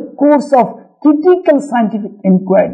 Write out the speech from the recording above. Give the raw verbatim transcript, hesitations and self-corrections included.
Course of critical scientific inquiry.